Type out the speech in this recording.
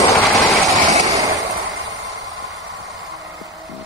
(no speech)